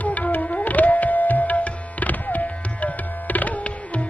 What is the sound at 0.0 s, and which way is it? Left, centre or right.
Music, left.